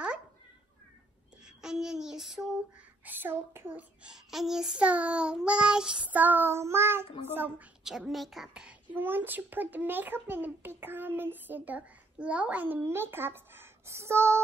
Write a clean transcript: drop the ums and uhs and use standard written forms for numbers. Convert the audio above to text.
And then you're so, so cute. And you so much, so much, so much makeup. You want to put the makeup in the big comments below, and the makeup so.